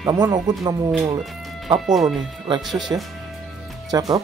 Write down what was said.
Namun Ogut nemu Apollo nih, Lexus ya. Cakep.